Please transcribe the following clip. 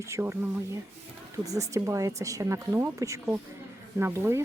В чорному є. Тут застібається ще на кнопочку, на блискавку.